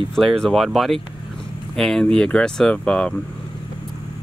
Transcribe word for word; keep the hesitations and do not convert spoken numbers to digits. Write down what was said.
Flares, the wide body, and the aggressive um,